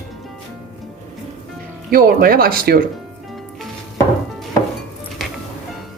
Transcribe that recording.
Yoğurmaya başlıyorum.